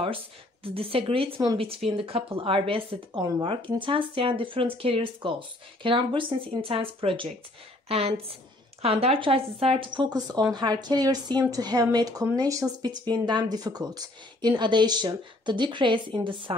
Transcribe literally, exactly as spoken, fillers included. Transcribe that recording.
The disagreement between the couple are based on work intensity and different career goals. Kerem Bürsin's intense project and Hande Erçel's desire to focus on her career seem to have made communications between them difficult. In addition, the decrease in the